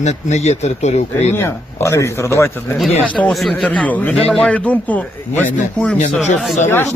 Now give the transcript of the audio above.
Не є територія України. Ні. Пане Вікторе, давайте не будемо влаштовувати інтерв'ю. Людина має думку, ми Ні, спілкуємося. ну що сюди вийшли?